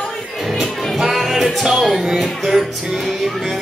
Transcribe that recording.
Pilot had told me in 13 minutes.